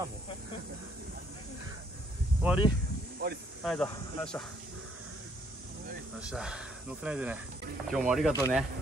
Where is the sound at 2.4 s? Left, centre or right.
Centre.